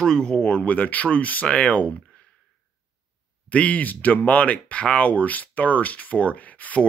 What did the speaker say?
Horn with a true sound. These demonic powers thirst for